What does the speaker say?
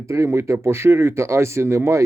Підтримуйте, поширюйте, Асі немає.